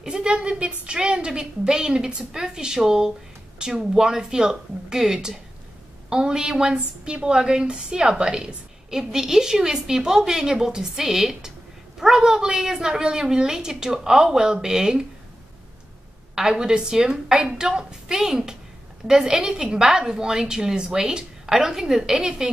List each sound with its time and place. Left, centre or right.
0.0 s a woman's voice: centre
16.3 s a woman's voice: centre